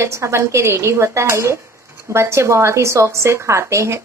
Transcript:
अच्छा बन के रेडी होता है ये, बच्चे बहुत ही शौक से खाते हैं।